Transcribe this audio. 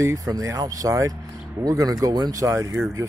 From the outside, but we're going to go inside here just.